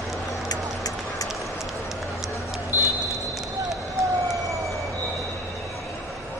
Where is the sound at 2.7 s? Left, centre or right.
Left.